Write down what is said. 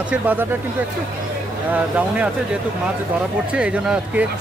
মাছের বাজারটা কিন্তু একটু ডাউনে আছে, যেহেতু মাছ ধরা পড়ছে, এই জন্য আজকে।